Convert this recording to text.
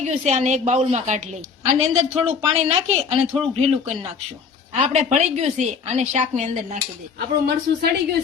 ગયું છે, આને એક બાઉલમાં કાઢી લઈ. આની અંદર થોડુંક પાણી નાખી અને થોડુંક ઢીલું કરી નાખશું. આ આપણે ભળી ગયું છે, આને શાકની અંદર નાખી દઈએ. આપણું મરચું સડી ગયું.